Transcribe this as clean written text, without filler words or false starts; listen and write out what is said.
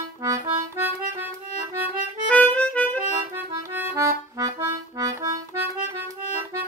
(no speech)